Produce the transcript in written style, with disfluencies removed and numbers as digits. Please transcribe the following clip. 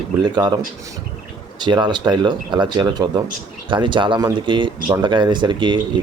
బుల్లికారం చీరాల స్టైల్లో ఎలా చేయాలో చూద్దాం. కానీ చాలామందికి దొండకాయ అనేసరికి ఈ